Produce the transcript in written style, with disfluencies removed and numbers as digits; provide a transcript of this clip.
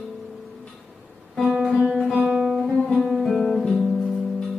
(no speech)